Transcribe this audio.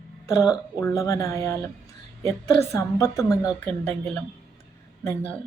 എത്ര ഉള്ളവനായാലും, എത്ര സമ്പത്ത് നിങ്ങൾക്കുണ്ടെങ്കിലും നിങ്ങൾ.